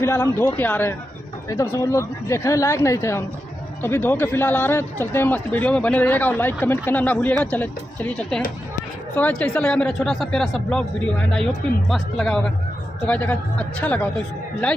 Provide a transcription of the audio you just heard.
फिलहाल हम धो के आ रहे हैं, एकदम समझ लो देखने लायक नहीं थे हम, तो अभी धो के फिलहाल आ रहे हैं। तो चलते हैं, मस्त वीडियो में बने रहिएगा और लाइक कमेंट करना ना भूलिएगा। चलिए चलते हैं। सो गाइस कैसा लगा मेरा छोटा सा प्यारा सा blog video, and I hope कि मस्त लगा होगा। तो गाइस अगर अच्छा लगा हो तो इसको लाइक।